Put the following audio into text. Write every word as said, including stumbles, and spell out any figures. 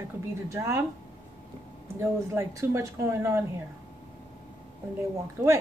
That could be the job. There was like too much going on here when they walked away.